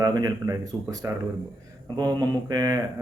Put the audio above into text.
ചിലപ്പോൾ ഉണ്ടായിരിക്കും സൂപ്പർ സ്റ്റാറുകൾ വരുമ്പോൾ. അപ്പോൾ മമ്മൂക്ക.